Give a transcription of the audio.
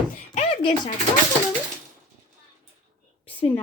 Evet gençler, tombalamız. Bismillah.